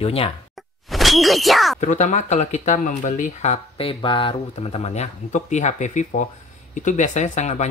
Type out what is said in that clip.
Videonya. Terutama kalau kita membeli HP baru teman-teman ya. Untuk di HP Vivo itu biasanya sangat banyak.